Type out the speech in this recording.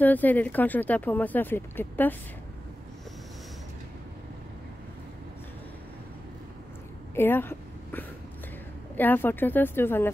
Så ser dere kanskje at jeg har på meg sånn FlippKlipp-buff. Ja. Jeg er fortsatt en stor fan av.